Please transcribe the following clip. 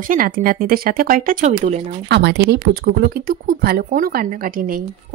নাতি নাতনিদের সাথে কয়েকটা ছবি তুলে নাও। আমাদের এই পুচকুগুলো কিন্তু খুব ভালো, কোনো কান্নাকাটি নেই।